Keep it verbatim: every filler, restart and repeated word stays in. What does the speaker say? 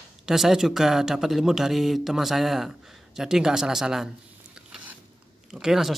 Dan saya juga dapat ilmu dari teman saya, jadi nggak asal-asalan. Oke, langsung.